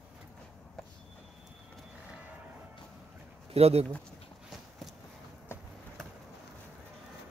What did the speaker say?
फिराओ देखो।